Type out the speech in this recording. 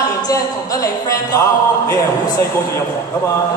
年，即係同得你 friend 嚇，多。你係好細個就入行㗎嘛？